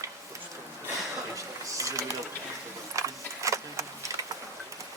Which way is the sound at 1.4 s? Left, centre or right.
Right.